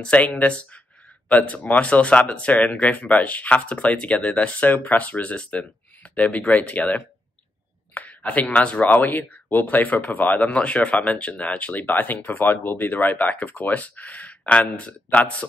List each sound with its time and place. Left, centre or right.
0.0 s speech: left
7.9 s a sound: left
8.5 s speech: left